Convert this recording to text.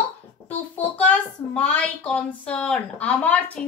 To focus my concern, আমার।